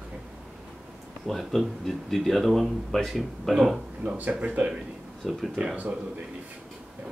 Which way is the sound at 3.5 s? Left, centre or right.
Centre.